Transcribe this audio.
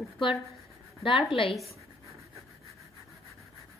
ઉપર ડાર્ક લઈશ.